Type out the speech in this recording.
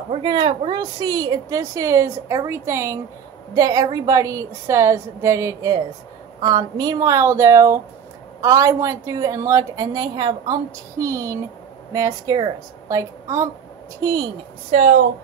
We're gonna see if this is everything that everybody says that it is. Meanwhile, though, I went through and looked, and they have umpteen mascaras, like umpteen. So.